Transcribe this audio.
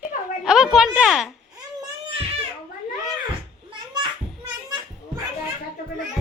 আবার কোনটা?